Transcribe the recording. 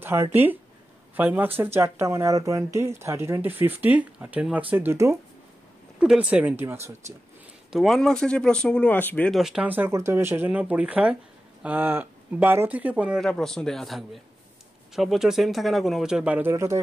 30, 5 মার্কসের 4টা মানে আরও 20, 30 20 50, আর 10 মার্কসের দুটো, টোটাল 70 মার্কস হচ্ছে। তো 1 মার্কসের যে প্রশ্নগুলো আসবে 10টা আনসার করতে হবে, সেজন্য পরীক্ষায় 12 থেকে 15টা প্রশ্ন দেওয়া থাকবে। সব বছর সেম থাকে না, কোনো বছর 12-13টা থাকে।